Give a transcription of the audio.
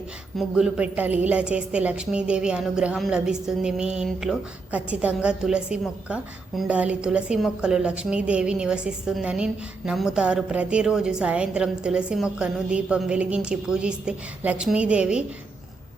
ముగ్గులు పెట్టాలి. ఇలా చేస్తే లక్ష్మీదేవి అనుగ్రహం లభిస్తుంది. మీ ఇంట్లో ఖచ్చితంగా తులసి మొక్క ఉండాలి. తులసి మొక్కలో లక్ష్మీదేవి నివసిస్తుందని నమ్ముతారు. ప్రతిరోజు సాయంత్రం తులసి మొక్కను దీపం వెలిగించి పూజిస్తే లక్ష్మీదేవి.